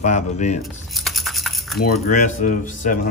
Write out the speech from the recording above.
5 events. More aggressive, 700.